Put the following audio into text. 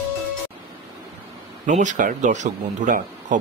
নমস্কার দর্শক বন্ধুরা।